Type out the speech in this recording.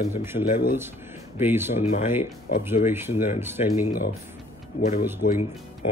Consumption levels based on my observations and understanding of what was going